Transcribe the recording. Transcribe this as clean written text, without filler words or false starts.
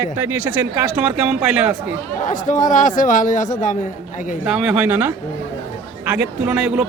একটাই নিয়ে এসেছেন, কাস্টমার কেমন পাইলেন আজকে? কাস্টমার আছে, ভালোই আছে, দামে আগে। দামে হয় না? না, আগের তুলনায় এগুলো।